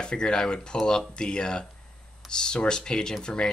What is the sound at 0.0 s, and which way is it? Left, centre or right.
Speech, centre.